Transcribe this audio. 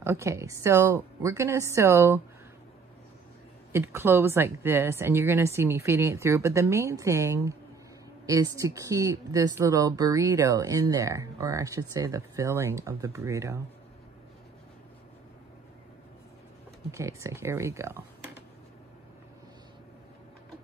Okay, so we're gonna sew it closed like this, and you're gonna see me feeding it through, but the main thing is to keep this little burrito in there, or I should say the filling of the burrito. Okay, so here we go.